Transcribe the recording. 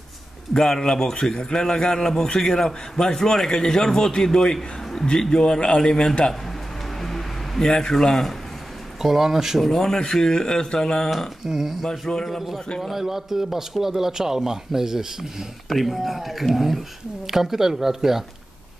Gară la Boxic. Acolo la gară la Boxic era Vaș Florea, că deja au fost doi de ori alimentat. Iașul la Coloană și ăsta la Vaș Florea la Boxic. La Coloană ai luat bascula de la Cealma, mi-ai zis. Prima dată când am dus. Cam cât ai lucrat cu ea?